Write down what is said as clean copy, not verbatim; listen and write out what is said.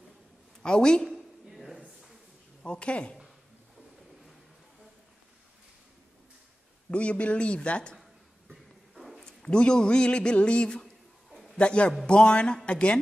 Are we? Yes. Okay. Do you believe that? Do you really believe that you're born again?